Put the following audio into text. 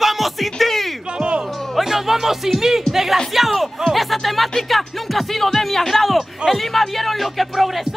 Vamos sin ti. ¿Cómo? Hoy nos vamos sin mí, desgraciado. Esa temática nunca ha sido de mi agrado. En Lima vieron lo que progresó.